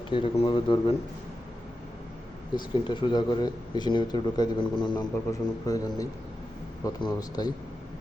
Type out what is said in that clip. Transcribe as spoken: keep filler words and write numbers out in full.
এরকমভাবে ধরবেন, স্ক্রিনটা সোজা করে মেশিনের ভিতরে ঢুকাই দেবেন, কোনো নাম্বার বসানোর প্রয়োজন নেই প্রথম অবস্থায়।